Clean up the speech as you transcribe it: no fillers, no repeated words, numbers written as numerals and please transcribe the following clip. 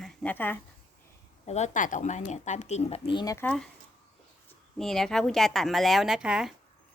นะคะ แล้วก็ตัดออกมาเนี่ยตามกิ่งแบบนี้นะคะ นี่นะคะ คุณยายตัดมาแล้วนะคะ